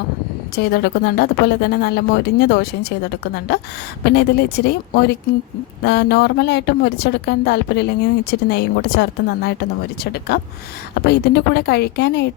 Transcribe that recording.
ചെയ്തെടുക്കുന്നുണ്ട്. അതുപോലെ തന്നെ നല്ല മൊരിഞ്ഞ ദോശയും ചെയ്തെടുക്കുന്നുണ്ട്. പിന്നെ ഇതിൽ ഇച്ചിരി നോർമലായിട്ട് മൊരിച്ചെടുക്കാൻ താല്പര്യമില്ലെങ്കിൽ ഇച്ചിരി നെയ്യും കൂടെ ചേർത്ത് നന്നായിട്ടൊന്ന് മൊരിച്ചെടുക്കാം. അപ്പോൾ ഇതിന്റെ കൂടെ കഴിക്കാനായിട്ട്.